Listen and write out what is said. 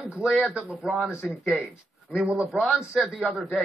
Glad that LeBron is engaged. I mean, when LeBron said the other day,